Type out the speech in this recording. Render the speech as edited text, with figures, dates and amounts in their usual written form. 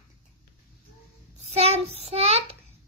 Sam said.